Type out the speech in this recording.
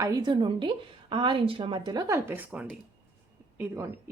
5 నుండి 6 ఇంచుల మధ్యలో కలిపేసుకోండి. ఇదిగోండి.